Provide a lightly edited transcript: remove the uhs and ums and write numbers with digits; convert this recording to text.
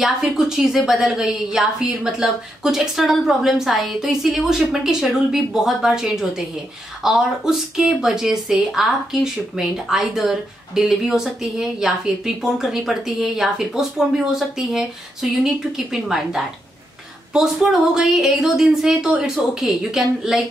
या फिर कुछ चीजें बदल गई या फिर मतलब कुछ एक्सटर्नल प्रॉब्लम्स आए, तो इसीलिए वो शिपमेंट के शेड्यूल भी बहुत बार चेंज होते हैं और उसके वजह से आपकी shipment either delay भी हो सकती है या फिर प्रीपोन करनी पड़ती है या फिर पोस्टपोन भी हो सकती है। So you need to keep in mind that postpone हो गई एक दो दिन से तो it's okay, you can like।